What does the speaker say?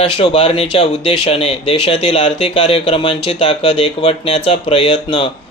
राष्ट्र उभारणीच्या उद्देशाने देशातील आर्थिक कार्यक्रमांची ताकद एकवटण्याचा प्रयत्न.